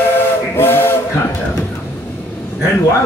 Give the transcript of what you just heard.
Kind of. And while